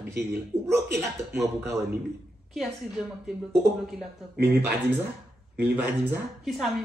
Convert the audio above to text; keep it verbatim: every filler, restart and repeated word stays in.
Jere la. Ou bloke laptop mwen pou ka wè Mimi. Kiyès ki di mwen te bloke, Oh, oh. bloke laptop? Mimi pa di m sa? Mimi pa di m sa? Ki sa?